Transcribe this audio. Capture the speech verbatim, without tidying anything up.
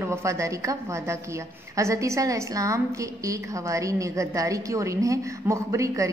वफ़ादारी का वादा किया। हज़रत ईसा अलैहिस्सलाम के एक हवारी ने गद्दारी की और इन्हें मुखबरी कर।